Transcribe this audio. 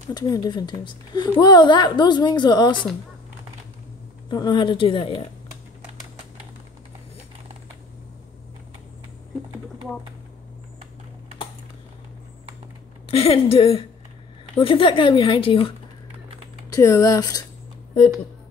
Not to be on different teams. Whoa, those wings are awesome. Don't know how to do that yet. And look at that guy behind you. To the left. It,